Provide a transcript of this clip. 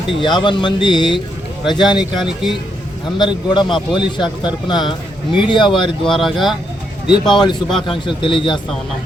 50 మంది ప్రజానీకానికి అందరికి కూడా మా పోలీస్ శాఖ తరఫున మీడియా వారి ద్వారాగా దీపావళి శుభాకాంక్షలు తెలియజేస్తా ఉన్నాం.